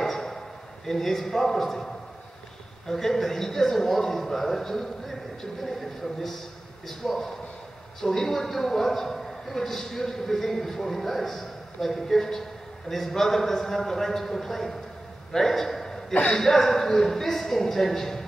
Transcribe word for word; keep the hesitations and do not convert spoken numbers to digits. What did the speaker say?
In his property. Okay, but he doesn't want his brother to, to benefit from this, this wealth. So he would do what? He would distribute everything before he dies, like a gift. And his brother doesn't have the right to complain. Right? If he does it with this intention,